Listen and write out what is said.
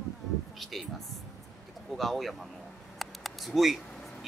来ています。で、ここが青山のすごい。